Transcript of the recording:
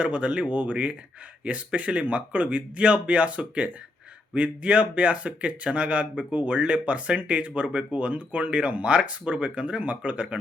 ಸಂದರ್ಭದಲ್ಲಿ ಹೋಗ್ರಿ. ಎಸ್ಪೆಷಲಿ ಮಕ್ಕಳು ವಿದ್ಯಾಭ್ಯಾಸಕ್ಕೆ ಚೆನ್ನಾಗಾಗಬೇಕು, ಒಳ್ಳೆ ಪರ್ಸೆಂಟೇಜ್ ಬರಬೇಕು, ಅಂದ್ಕೊಂಡಿರೋ ಮಾರ್ಕ್ಸ್ ಬರಬೇಕಂದ್ರೆ ಮಕ್ಕಳು ಕರ್ಕೊಂಡು.